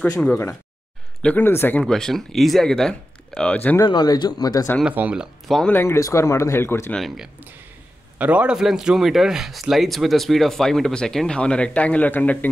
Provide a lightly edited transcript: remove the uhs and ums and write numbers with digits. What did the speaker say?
ಕ್ವೆಶನ್ಗೆ ಹೋಗೋಣ. Look into the second question. Easy ಆಗಿದೆ, general knowledge ಮತ್ತು ಸಣ್ಣ ಫಾರ್ಮುಲಾ. ಫಾರ್ಮುಲಾ ಹೆಂಗೆ ಡಿಸ್ಕವರ್ ಮಾಡೋದು ಹೇಳ್ಕೊಡ್ತೀನಿ ನಾನು ನಿಮಗೆ. Rod of length 2 meter slides with a speed of 5 meter per second on a rectangular conducting.